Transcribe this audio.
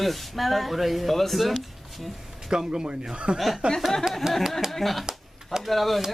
Baba. Orayı. Babası. Gam gam oynuyor. Hadi beraber oynayalım.